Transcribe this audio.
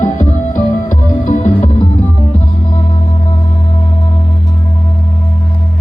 (no speech)